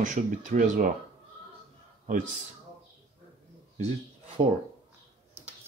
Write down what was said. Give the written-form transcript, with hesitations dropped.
Should be 3 as well. Oh, is it 4?